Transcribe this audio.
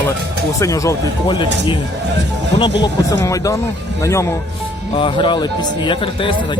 У синьо-жовтий колір. І воно було по всьому майдану. На ньому грали пісні як артисти, так.